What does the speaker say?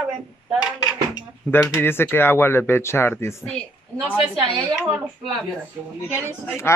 Delfi dice que agua le va a echar, dice. Sí, no sé si a ellas o a los platos. ¿Qué dice?